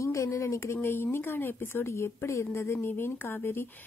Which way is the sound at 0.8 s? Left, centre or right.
Left.